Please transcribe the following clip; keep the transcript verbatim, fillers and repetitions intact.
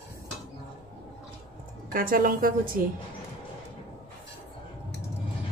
কাঁচা লঙ্কা কুচি।